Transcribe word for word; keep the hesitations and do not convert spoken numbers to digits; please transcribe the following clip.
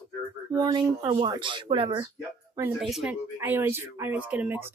Warning or watch, whatever. We're in the basement. I always, I always get it mixed.